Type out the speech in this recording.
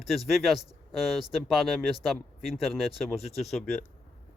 To jest wywiad z tym panem, jest tam w internecie, możecie sobie.